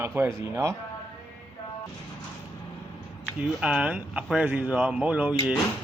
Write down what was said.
အဖွဲ့အစည်းနော်။ UN အဖွဲ့အစည်းဆိုတော့မုတ်လုံးရေး။